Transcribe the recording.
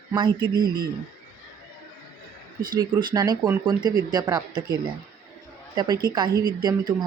माहिती लिहिली आहे की श्रीकृष्णाने कोणकोणत्या विद्या प्राप्त केल्या. त्यापैकी काही विद्या मी तुम्हाला.